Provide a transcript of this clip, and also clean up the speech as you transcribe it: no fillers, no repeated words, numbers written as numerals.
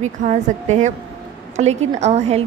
भी खा सकते हैं, लेकिन हेल्दी।